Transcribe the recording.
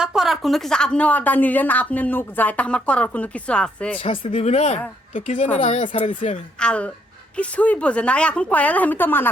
করার কোনো কিছু আপনি অর্ডার নিলেন, আপনি নোক যায়, তা আমার করার কোনো কিছু আছে? শাস্তি দিবি না তো কি জন্য আগে ছাড়ে দিছি আমি। আর কিছুই বোঝে না এখন কয়াল আমি তো মানা।